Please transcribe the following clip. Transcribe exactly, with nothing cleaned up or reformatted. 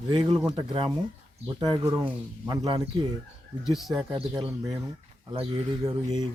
రేగులగుంట గ్రామం, బుట్టాయగూడెం మండలానికి విద్యుత్ శాఖ అధికారులను మేము, అలాగే ఏడీ గారు, ఏఈ.